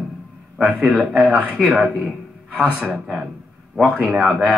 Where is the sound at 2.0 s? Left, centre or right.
Right.